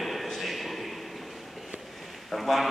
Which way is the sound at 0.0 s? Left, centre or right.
Centre.